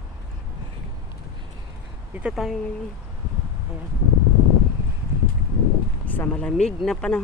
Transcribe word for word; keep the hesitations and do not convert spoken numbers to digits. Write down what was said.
Dito tayo ngayon. Ayan. Sa malamig na panahon.